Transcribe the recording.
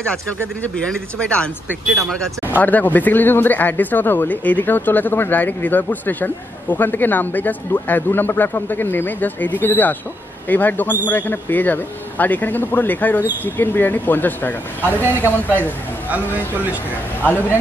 আজকালকার দিনে যে বিরিয়ানি দিচ্ছে ভাই, এটা আনএক্সপেক্টেড আমার কাছে। আর দেখো বেসিক্যালি যদি তোমাদের অ্যাড্রেসটার কথা বলি, এই দিকটা চলে যাচ্ছে তোমার ডাইরেক্ট হৃদয়পুর স্টেশন, ওখান থেকে নামবে জাস্ট 2 নম্বর প্ল্যাটফর্ম থেকে নেমে জাস্ট এইদিকে যদি আসো, এই ভাইয়ের দোকান তোমরা এখানে পেয়ে যাবে। আর এখানে কিন্তু পুরো লেখাই রয়েছে চিকেন বিরিয়ানি 50 টাকা। আলু বিরিয়ানি কেমন প্রাইস আছে? আলু বিরিয়ানি 40 টাকা। আলু বিরিয়ানি।